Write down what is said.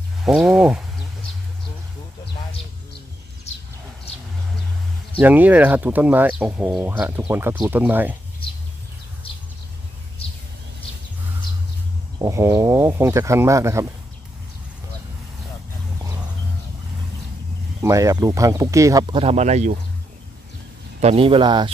โอ้ อย่างนี้เลยนะฮะถูต้นไม้โอ้โหฮะทุกคนเขาถูต้นไม้ โอ้โหคงจะคันมากนะครับ มาแอบดูพังปุกกี้ครับเขาทำอะไรอยู่ ตอนนี้เวลา